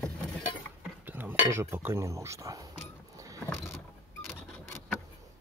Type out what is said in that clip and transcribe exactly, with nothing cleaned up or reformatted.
Это нам тоже пока не нужно.